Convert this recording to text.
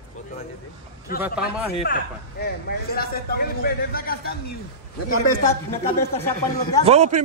Que vai tá uma marreta, pai. É, mas se ele acertar ele perder, vai gastar 1000. Minha cabeça tá chacoalhando até. Vamos primeiro.